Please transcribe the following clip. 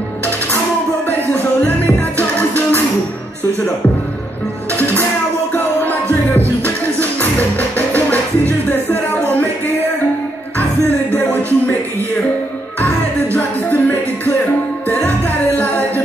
I'm on probation, so let me not talk what's illegal. Switch it up. Today I woke up with my drink up, she rich as a beetle. For my teachers that said I won't make it here, I feel it that what you make a year. I had to drop this to make it clear that I got it like.